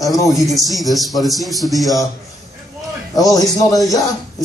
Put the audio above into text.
I don't know if you can see this, but it seems to be, well, he's not a, yeah.